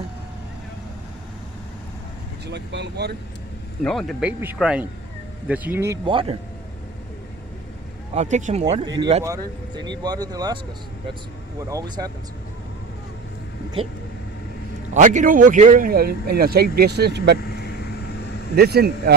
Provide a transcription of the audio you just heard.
Would you like a bottle of water? No, the baby's crying. Does he need water? I'll take some water. If they need water, they'll ask us. That's what always happens. Okay. I'll get over here in a safe distance, but listen.